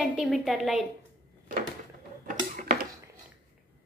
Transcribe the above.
Centimetre line.